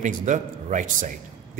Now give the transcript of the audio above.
On the right side.